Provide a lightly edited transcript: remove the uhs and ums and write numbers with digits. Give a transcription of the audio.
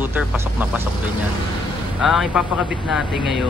Scooter, pasok na pasok din yan. Ang ipapakabit natin ngayon.